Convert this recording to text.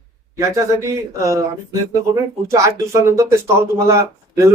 याच्यासाठी आम्ही प्रयत्न करू. पुढच्या 8 दिवसानंतर ते स्टॉल तुम्हाला रेल्वे.